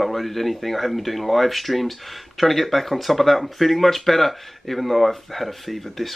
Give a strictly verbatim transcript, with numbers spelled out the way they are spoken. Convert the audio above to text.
Uploaded anything. I haven't been doing live streams. I'm trying to get back on top of that. I'm feeling much better, even though I've had a fever this